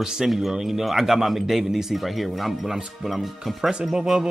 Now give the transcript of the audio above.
Semi-rolling, you know, I got my McDavid knee sleeve right here. When I'm compressing both of